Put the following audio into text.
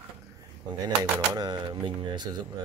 Còn cái này của nó là mình sử dụng.